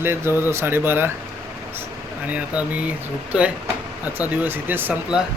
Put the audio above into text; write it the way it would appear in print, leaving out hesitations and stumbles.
जवळजवळ 12:30 आणि आता मी झोपतो आहे. आजचा दिवस इथेच संपला.